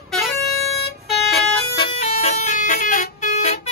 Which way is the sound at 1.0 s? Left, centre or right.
Centre.